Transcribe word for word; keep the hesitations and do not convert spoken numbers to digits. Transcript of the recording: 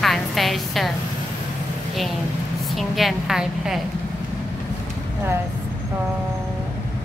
Station in Xindian, Taipei. Let's go.